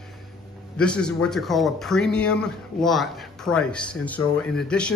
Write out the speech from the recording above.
This is what they call a premium lot price. And so in addition